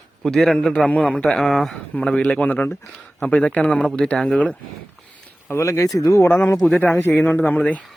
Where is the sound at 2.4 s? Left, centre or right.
Left.